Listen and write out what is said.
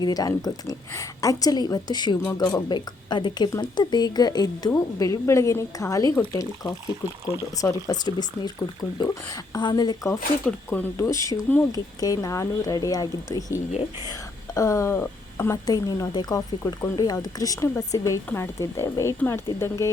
ಅನ್ಕೋತೀನಿ. ಆ್ಯಕ್ಚುಲಿ ಇವತ್ತು ಶಿವಮೊಗ್ಗ ಹೋಗಬೇಕು. ಅದಕ್ಕೆ ಮತ್ತೆ ಬೇಗ ಎದ್ದು ಬೆಳಗ್ಗೆನೆ ಖಾಲಿ ಹೊಟ್ಟೆಯಲ್ಲಿ ಕಾಫಿ ಕುಡ್ಕೊಂಡು, ಸಾರಿ, ಫಸ್ಟು ಬಿಸಿನೀರು ಕುಡ್ಕೊಂಡು ಆಮೇಲೆ ಕಾಫಿ ಕುಡ್ಕೊಂಡು ಶಿವಮೊಗ್ಗಕ್ಕೆ ನಾನು ರೆಡಿಯಾಗಿದ್ದು ಹೀಗೆ. ಮತ್ತು ಇನ್ನೇನು, ಅದೇ ಕಾಫಿ ಕುಡ್ಕೊಂಡು ಯಾವುದು ಕೃಷ್ಣ ಬಸ್ಸಿಗೆ ವೆಯ್ಟ್ ಮಾಡ್ತಿದ್ದೆ. ವೆಯ್ಟ್ ಮಾಡ್ತಿದ್ದಂಗೆ.